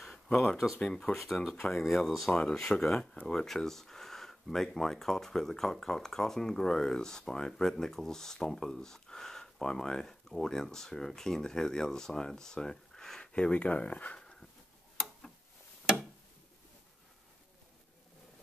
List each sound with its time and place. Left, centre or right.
0.0 s a sound: centre
1.1 s speech: centre
2.3 s speech: centre
13.2 s speech: left